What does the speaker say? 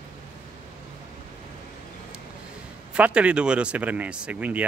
Fatte le doverose premesse, quindi